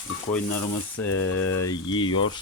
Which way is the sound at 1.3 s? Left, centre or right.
Left.